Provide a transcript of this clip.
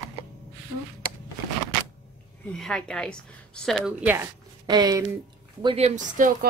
Hi guys. So yeah, William's still got